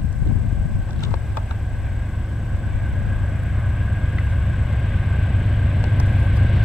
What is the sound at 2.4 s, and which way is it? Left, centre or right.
Vehicle, centre.